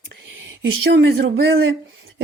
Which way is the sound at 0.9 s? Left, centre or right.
Right.